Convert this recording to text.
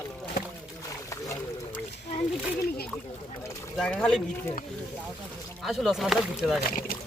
জায়গা খালি ভিতরে আসলে সাদা ভিতরে জায়গা।